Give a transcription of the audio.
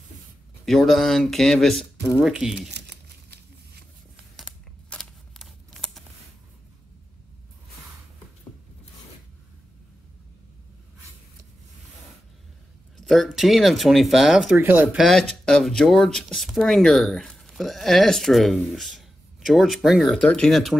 Yordan canvas rookie. 13 of 25, three-color patch of George Springer for the Astros. George Springer, 13 of 25.